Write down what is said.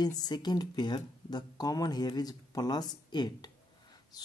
In second pair, the common hair is plus 8.